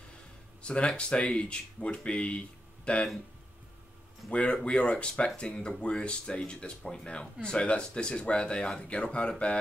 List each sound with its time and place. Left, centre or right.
0.6 s a sound: left
0.9 s speech: left
4.3 s speech: left